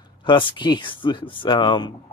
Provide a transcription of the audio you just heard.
Huskies.